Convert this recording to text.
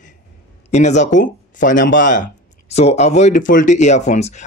Inaweza kufanya mbaya. So avoid faulty earphones.